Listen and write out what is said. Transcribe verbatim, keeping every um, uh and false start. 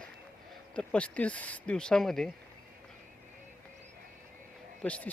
तर पस्तीस दिवसामध्ये पस्तीस.